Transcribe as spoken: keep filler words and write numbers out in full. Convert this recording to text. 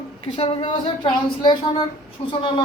কিসের প্রোগ্রাম আছে? ট্রান্সলেশনের সূচনা।